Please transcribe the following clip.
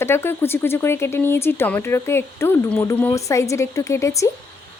তাটাকে কুচি কুচি করে কেটে নিয়েছি, টমেটোটাকে একটু ডুমো ডুমো সাইজের একটু কেটেছি।